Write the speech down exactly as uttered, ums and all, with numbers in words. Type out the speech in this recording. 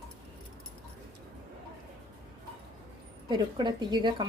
పెరుగు కూడా తియ్యగా.